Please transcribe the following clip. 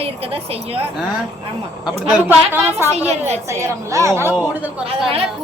இருக்கதான் செய்யும். ஆ? ஆமா. அப்படித்தான் இருக்கும். பார்க்காம செய்யறதாச்சே. செய்யறோம்ல, அதனால கூடுதல் குறைச்சலா. அதனால.